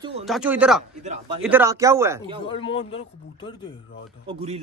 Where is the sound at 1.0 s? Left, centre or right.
Right.